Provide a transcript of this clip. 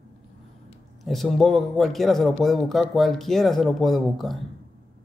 Es un bobo que cualquiera se lo puede buscar, cualquiera se lo puede buscar.